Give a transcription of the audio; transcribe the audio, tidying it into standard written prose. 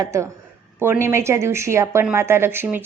जातं. पौर्णिमेच्या दिवशी आपण माता लक्ष्मीची.